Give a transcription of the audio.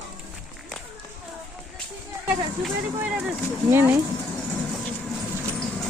নে নে।